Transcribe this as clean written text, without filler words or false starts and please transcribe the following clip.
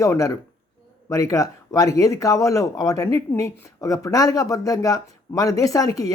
ఉన్నారు. మరి ఇక్కడ వారికి ఏది కావాలో వాటన్నిటిని ఒక ప్రణాళికాబద్ధంగా మన దేశానికి.